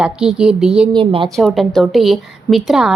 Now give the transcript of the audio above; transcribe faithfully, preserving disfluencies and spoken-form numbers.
లక్కీకి DNA match అవటంతో Mitra.